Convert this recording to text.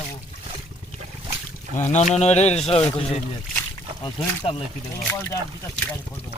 হ্যাঁ, না না না, এটা এটা সব। ধরে দিতাম না কি। কল।